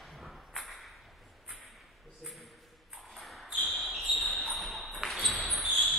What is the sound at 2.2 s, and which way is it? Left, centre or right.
Ping, centre.